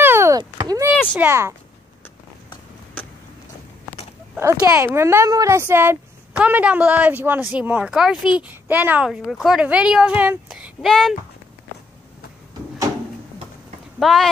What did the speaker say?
Dude, you missed that. Okay, remember what I said. Comment down below if you want to see more Garfy. Then I'll record a video of him. Then, bye.